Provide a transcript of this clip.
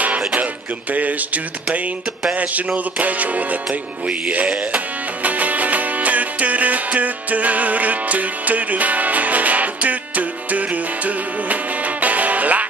But nothing compares to the pain, the passion, or the pleasure, or the thing we had. Do, do, do, do, do, do, do, do, do, do, do, do, do. Like